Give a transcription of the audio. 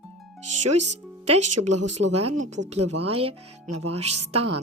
Щось те, що благословенно повпливає на ваш стан.